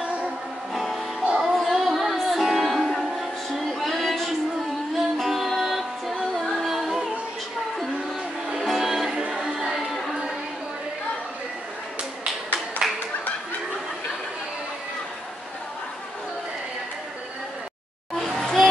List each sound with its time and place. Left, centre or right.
0.7 s music: centre
8.5 s music: centre
9.1 s music: centre
12.8 s clapping: centre
18.1 s a sound: centre